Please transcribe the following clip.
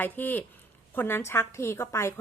ที่คนนั้นชักทีก็ไป